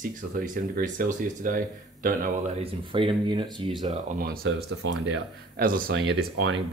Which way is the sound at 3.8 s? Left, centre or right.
Right.